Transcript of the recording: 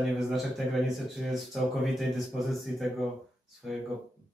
Wyznaczać te granice, czy jest w całkowitej dyspozycji tego swojego